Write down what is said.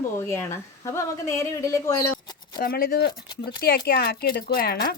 പോവുകയാണ്. അപ്പോൾ നമുക്ക് നേരെ വീട്ടിലേക്ക് പോയാലോ. നമ്മളിത് വൃത്തിയാക്കി ആക്കിയെടുക്കുകയാണ്.